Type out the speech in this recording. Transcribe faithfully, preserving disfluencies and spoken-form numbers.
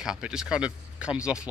Cap, it just kind of comes off.